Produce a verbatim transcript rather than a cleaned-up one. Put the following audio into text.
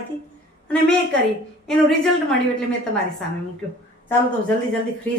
અને મેં કરી, એનું રિઝલ્ટ મળ્યું એટલે મેં તમારી સામે મૂક્યું. ચાલો તો જલ્દી જલ્દી ફ્રીજ.